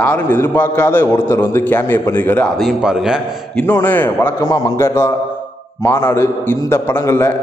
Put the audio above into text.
யாரும் எதிர்பார்க்காத ஒருத்தர் வந்து கேமியோ பண்ணியிருக்காரு, அதையும் பாருங்கள். இன்னொன்று, வழக்கமாக மங்காத்தா, மாநாடு இந்த படங்களில்.